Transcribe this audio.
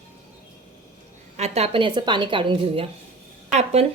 आता आपण याचं पाणी काढून घेऊया. आपण.